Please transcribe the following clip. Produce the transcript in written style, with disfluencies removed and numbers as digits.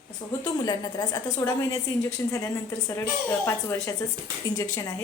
असं होतो मुलांना त्रास. आता 16 महिन्याचं इंजेक्शन झाल्यानंतर सरळ 5 वर्षाचंच इंजेक्शन आहे.